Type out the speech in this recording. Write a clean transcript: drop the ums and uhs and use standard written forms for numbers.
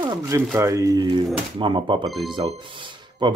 Обжимка и мама, папа, то есть взял.